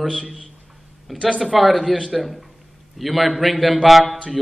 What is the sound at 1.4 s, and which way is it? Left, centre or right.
A man's voice, centre.